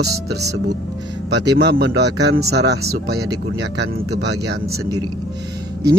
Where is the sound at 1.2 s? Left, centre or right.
Right.